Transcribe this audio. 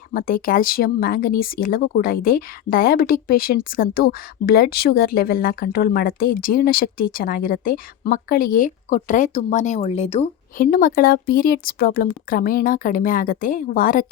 ಮತ್ತು calcium, manganese ಎಲ್ಲವೂ ಕೂಡ ಇದೆ. ಡಯಾಬಿಟಿಕ್ ಪೇಷಂಟ್ಸ್ಗಂತೂ ಬ್ಲಡ್ ಶುಗರ್ ಲೆವೆಲ್ನ ಕಂಟ್ರೋಲ್ ಮಾಡುತ್ತೆ, ಜೀರ್ಣಶಕ್ತಿ ಚೆನ್ನಾಗಿರುತ್ತೆ. ಮಕ್ಕಳಿಗೆ ಕೊಟ್ಟರೆ ತುಂಬಾ ಒಳ್ಳೆಯದು. ಹೆಣ್ಣು ಮಕ್ಕಳ ಪೀರಿಯಡ್ಸ್ ಪ್ರಾಬ್ಲಮ್ ಕ್ರಮೇಣ ಕಡಿಮೆ ಆಗುತ್ತೆ. ವಾರಕ್ಕೆ.